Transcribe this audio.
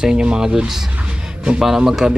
Sa inyo mga dudes kung paano magkabit.